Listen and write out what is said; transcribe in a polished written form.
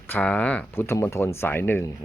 ค้าพุทธมณฑลสาย 1